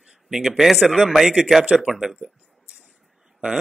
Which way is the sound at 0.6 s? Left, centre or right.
Centre.